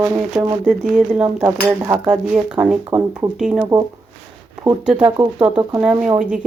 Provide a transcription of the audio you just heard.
আমি এটার মধ্যে দিয়ে দিলাম। তারপরে ঢাকা দিয়ে খানিকক্ষণ ফুটিয়ে নেবো। ফুটতে থাকুক, ততক্ষণে আমি ওইদিকে।